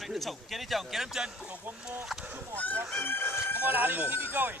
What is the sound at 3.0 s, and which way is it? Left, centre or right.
Speech, left.